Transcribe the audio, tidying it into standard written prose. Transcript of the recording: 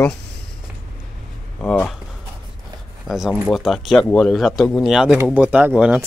Ó, nós vamos botar aqui agora. Eu já tô agoniado, eu vou botar agora antes.